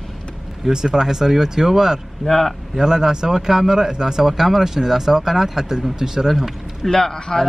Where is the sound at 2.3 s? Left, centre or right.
Centre.